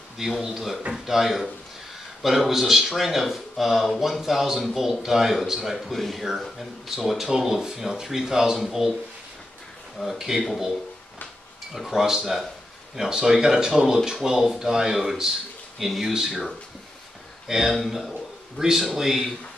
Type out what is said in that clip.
the old diode. But it was a string of 1,000 volt diodes that I put in here, and so a total of 3,000 volt capable across that. So you got a total of 12 diodes in use here. And recently,